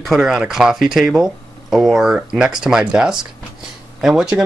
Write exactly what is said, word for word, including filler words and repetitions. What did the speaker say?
Put her on a coffee table or next to my desk. And what you're gonna